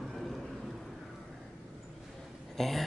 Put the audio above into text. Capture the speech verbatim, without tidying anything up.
And